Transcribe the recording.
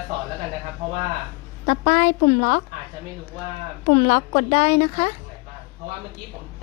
สอนแล้วกันนะครับ เพราะว่า ต่อไปปุ่มล็อก อาจจะไม่รู้ว่า ปุ่มล็อกกดได้นะคะ ตรงไหนบ้าง เพราะว่าเมื่อกี้ผม